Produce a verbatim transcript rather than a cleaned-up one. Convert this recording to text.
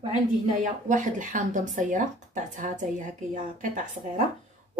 وعندي هنايا واحد الحامضه مصيره قطعتها حتى هي هكايا قطع صغيرة.